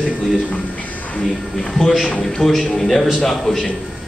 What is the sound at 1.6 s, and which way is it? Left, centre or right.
A man's voice, centre.